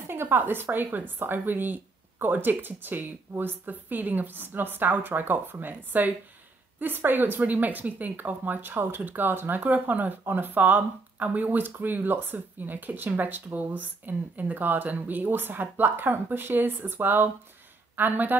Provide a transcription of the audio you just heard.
The thing about this fragrance that I really got addicted to was the feeling of nostalgia I got from it. So this fragrance really makes me think of my childhood garden. I grew up on a farm, and we always grew lots of, you know, kitchen vegetables in the garden. We also had blackcurrant bushes as well. And my dad